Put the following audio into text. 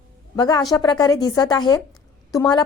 बघा, अशा प्रकारे दिसत आहे. तुम्हाला.